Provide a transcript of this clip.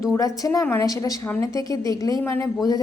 দৌড়াচ্ছে না, মানে সেটা সামনে থেকে দেখলেই মানে বোঝা।